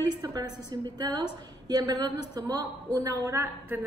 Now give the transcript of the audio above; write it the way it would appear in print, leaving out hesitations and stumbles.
Listo para sus invitados y en verdad nos tomó una hora tener.